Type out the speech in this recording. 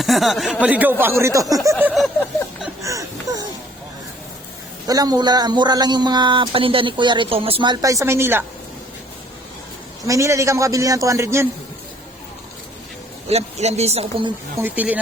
Maligaw pa ako rito. Ito lang, mura, mura lang yung mga paninda ni Kuya rito. Mas mahal pa yun sa Maynila. Sa Maynila, di ka makabili ng 200 niyan. Ilang beses ako pumipili.